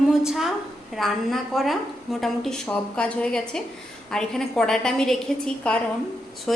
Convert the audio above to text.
মোছা, রান্না করা, মোটামুটি সব কাজ হয়ে গেছে। আর এখানে কড়াটা আমি রেখেছি কারণ।